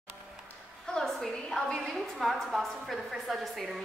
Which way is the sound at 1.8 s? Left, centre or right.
Centre.